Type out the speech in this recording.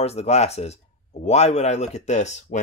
As the glasses, why would I look at this when